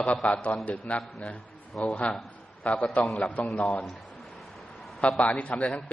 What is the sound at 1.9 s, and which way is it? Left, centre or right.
A man's voice, left.